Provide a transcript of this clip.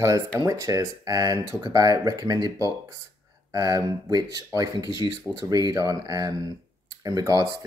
Tellers and witches and talk about recommended books which I think is useful to read on in regards to